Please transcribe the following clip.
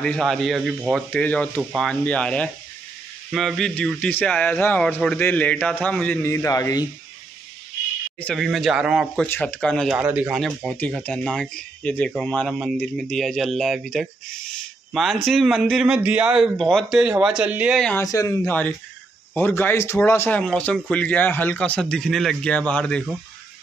बारिश आ रही है अभी बहुत तेज़ और तूफान भी आ रहा है। मैं अभी ड्यूटी से आया था और थोड़ी देर लेटा था, मुझे नींद आ गई। अभी मैं जा रहा हूँ आपको छत का नज़ारा दिखाने, बहुत ही ख़तरनाक। ये देखो हमारा मंदिर में दिया जल रहा है अभी तक। मानसी मंदिर में दिया, बहुत तेज़ हवा चल रही है यहाँ से अंधारी। और गाइस थोड़ा सा मौसम खुल गया है, हल्का सा दिखने लग गया है बाहर, देखो।